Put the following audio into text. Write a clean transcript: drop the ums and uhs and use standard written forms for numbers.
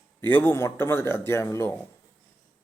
యోబు మొట్టమొదటి అధ్యాయంలో.